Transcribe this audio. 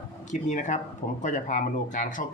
คลิปนี้นะครับ ผมก็จะพามาดูการเข้า